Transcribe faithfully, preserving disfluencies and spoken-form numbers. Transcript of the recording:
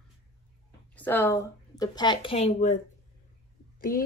So the pack came with these.